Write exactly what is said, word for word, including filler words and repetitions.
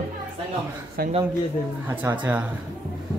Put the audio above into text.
संगम संगम किए थे। अच्छा अच्छा।